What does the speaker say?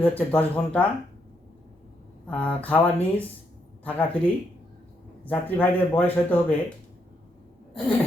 হচ্ছে 10 ঘন্টা, খাওয়া নিজ, থাকা ফ্রি। যাত্রী ভাইদের বয়স হতে হবে।